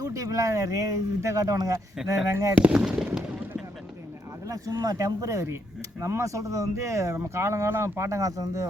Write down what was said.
யூடியூப்லாம் நிறைய வித்தை காட்டுவானுங்க, இந்த வெங்காயம் அதெல்லாம் சும்மா டெம்பரரி. நம்ம சொல்கிறது வந்து நம்ம காலங்காலம் பாட்டங்காலத்துல வந்து.